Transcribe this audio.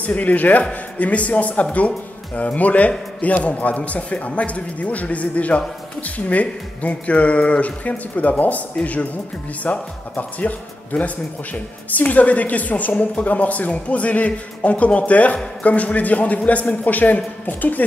Séries légères et mes séances abdos, mollets et avant-bras. Donc ça fait un max de vidéos, je les ai déjà toutes filmées. Donc j'ai pris un petit peu d'avance et je vous publie ça à partir de la semaine prochaine. Si vous avez des questions sur mon programme hors saison, posez-les en commentaire. Comme je vous l'ai dit, rendez-vous la semaine prochaine pour toutes les